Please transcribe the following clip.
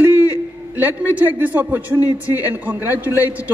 Let me take this opportunity and congratulate